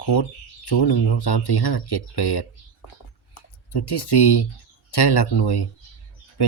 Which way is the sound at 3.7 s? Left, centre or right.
Left.